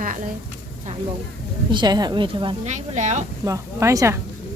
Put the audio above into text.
ະເລີຍ 3 ໂມງ. ຢູ່ໃสทะเวชบัน อยู่ในพุ่นแล้ว บ่ไปซะ.